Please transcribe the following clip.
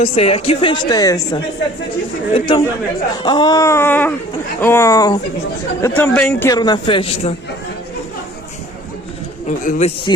Não sei, que festa é essa? Ah, uau. Eu também quero na festa. Весілля.